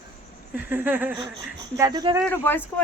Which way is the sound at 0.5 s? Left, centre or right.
Centre.